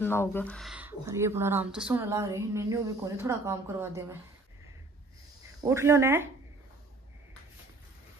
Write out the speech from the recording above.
ना हो गया। और ये अपना आराम तै सोने लाग रहे हैं, न्यू भी कोनी थोड़ा काम करवा दे मैं। उठ लो ने।